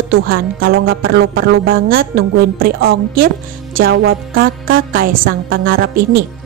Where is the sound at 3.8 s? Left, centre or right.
Right.